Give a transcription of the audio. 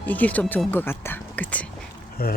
이 길 좀 좋은 것 같아. 그치?